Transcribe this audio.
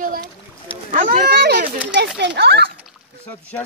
Alın hepsini besleyin. Oh!